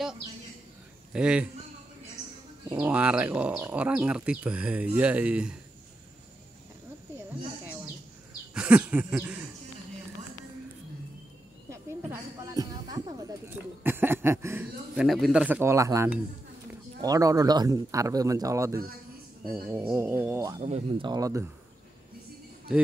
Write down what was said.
Yuk. Oh, arek kok ora ngerti bahaya iki. Gak ngerti ya lah kewan. Nek pinter lah sekolah nang Alkaba kok dadi guru. Nek pinter sekolah lan. Oh, no, arepe mencolot itu. Oh, arepe mencolot tuh.